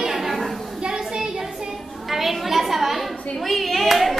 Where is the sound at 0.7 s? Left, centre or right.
Right.